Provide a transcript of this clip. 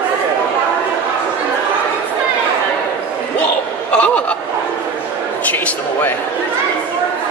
Whoa! Chased them away.